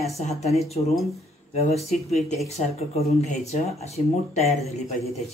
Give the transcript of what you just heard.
असं हाताने चुरून व्यवस्थित पीठ एकसारखं करून घ्यायचं, अशी मूठ तयार झाली पाहिजे त्याची.